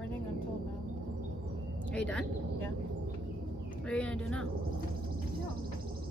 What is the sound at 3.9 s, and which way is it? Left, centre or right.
Speech, centre.